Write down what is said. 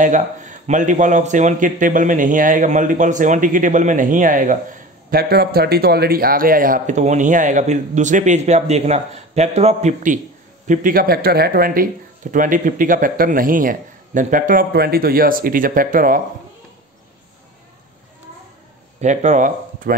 आएगा, multiple of 7 के table में नहीं आएगा, मल्टीपल 70 के टेबल में नहीं आएगा। फैक्टर ऑफ 30 तो ऑलरेडी आ गया यहाँ पे, तो वो नहीं आएगा। फिर दूसरे पेज पे आप देखना, फैक्टर ऑफ 50, 50 का फैक्टर है 20, तो 20 50 का फैक्टर नहीं है। Then factor of 20, तो yes it is a factor of 20।